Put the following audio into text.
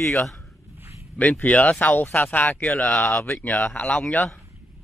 Bên phía sau xa xa kia là vịnh Hạ Long nhá.